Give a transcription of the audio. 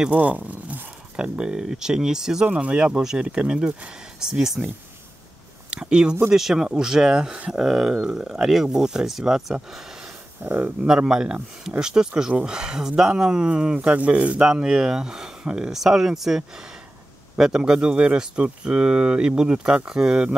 Его как бы в течение сезона, но я бы уже рекомендую с весны. И в будущем уже орех будет развиваться нормально. Что скажу? В данном, как бы, данные саженцы в этом году вырастут и будут как